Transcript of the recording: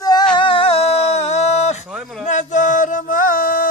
Mezarıma.